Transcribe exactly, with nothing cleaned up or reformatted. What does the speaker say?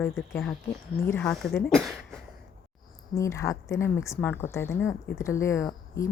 ಇದಕ್ಕೆ ಹಾಕಿ ನೀರು ಹಾಕದೇ ನೀರು ಹಾಕ್ದೇ ಮಿಕ್ಸ್ ಮಾಡ್ಕೊತಾ ಇದ್ದೀನಿ. ಇದರಲ್ಲಿ ಈ.